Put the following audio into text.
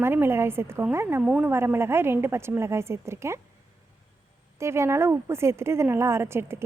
மாதிரி மிளகாய் சேர்த்துக்கோங்க. நான் 3 வர மிளகாய், 2 பச்சை மிளகாய் சேர்த்துருக்கேன். தேவையான அளவு உப்பு சேர்த்துட்டு இதை நல்லா அரைச்சி எடுத்துக்கலாம்.